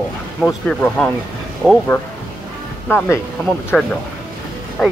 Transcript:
Most people are hung over. Not me. I'm on the treadmill. Hey.